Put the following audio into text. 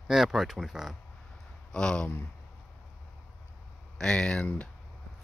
Yeah, probably 25. And